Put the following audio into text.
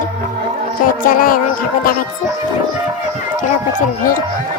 তো চলো এখন ঠাকুর দেখাচ্ছি। চলো, প্রচুর ভিড়।